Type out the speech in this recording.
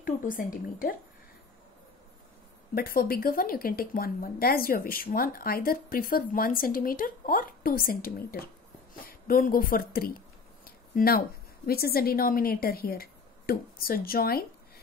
2 2 centimeter. But for bigger one, you can take 1 1. That's your wish. One, either prefer 1 centimeter or 2 centimeter. Don't go for 3. Now, which is the denominator here? 2. So join.